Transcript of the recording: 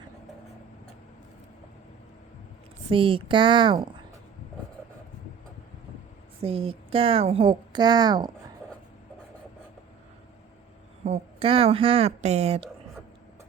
49 49 69 69 58